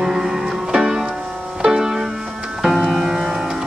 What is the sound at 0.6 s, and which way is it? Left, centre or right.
Music, centre.